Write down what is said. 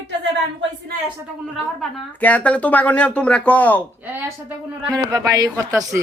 যাবে, আমি কইছি না এর সাথে কোনো রাহর না। কে তাহলে তোমাকে নিয়ম তোমরা কও। এর সাথে কোনো বাবা এই করতেছে।